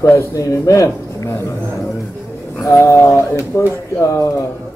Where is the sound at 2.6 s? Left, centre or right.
Left.